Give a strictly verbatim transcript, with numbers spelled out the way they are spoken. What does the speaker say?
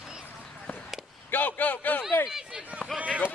Go, go, go. First base. Go.